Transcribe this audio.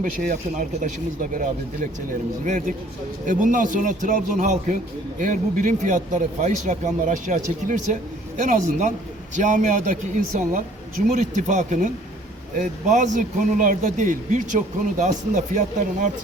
15'e yakın arkadaşımızla beraber dilekçelerimizi verdik. Bundan sonra Trabzon halkı eğer bu birim fiyatları, fahiş rakamlar aşağı çekilirse en azından camiadaki insanlar Cumhur İttifakı'nın bazı konularda değil birçok konuda aslında fiyatların.